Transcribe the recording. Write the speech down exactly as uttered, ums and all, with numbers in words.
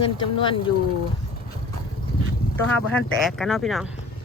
เงินจำนวนอยู่ ตัวห้าบ่ทันแตกกันเนาะพี่น้อง